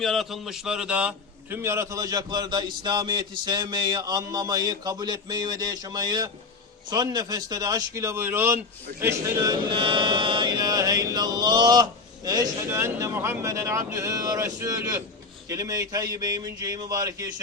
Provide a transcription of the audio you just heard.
Yaratılmışları da, tüm yaratılacakları da İslamiyet'i sevmeyi, anlamayı, kabul etmeyi ve de yaşamayı son nefeste de aşk ile buyurun. Eşhedü en la ilahe illallah ve eşhedü enne Muhammeden abdühü ve resulüh. Kelime-i tayyibe-i münce-i mübareke.